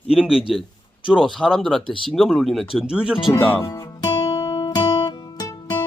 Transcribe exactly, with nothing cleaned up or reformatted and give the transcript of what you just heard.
이런 거 이제 주로 사람들한테 심금을 울리는 전주 위주로 친다.